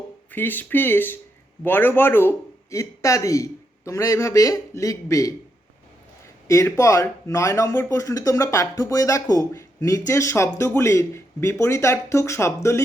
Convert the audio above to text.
ফিস ফিস, বড় বড় ইত্যাদি। তোমরা এভাবে লিখবে। এরপর 9 নম্বর প্রশ্নটি তোমরা পাঠ্য বইয়ে দেখো, নিচের শব্দগুলির বিপরীতার্থক শব্দ।